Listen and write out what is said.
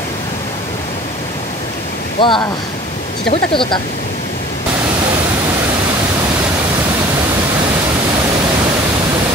와, 진짜 홀딱 젖었다.